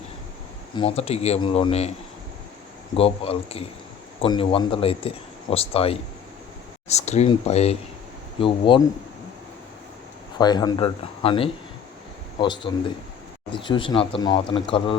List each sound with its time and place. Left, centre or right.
0.8 s speech: left
10.3 s speech: centre